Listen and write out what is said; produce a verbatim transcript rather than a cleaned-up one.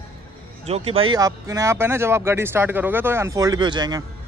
जो कि भाई आपने आप है ना, जब आप गाड़ी स्टार्ट करोगे तो ये अनफोल्ड भी हो जाएंगे।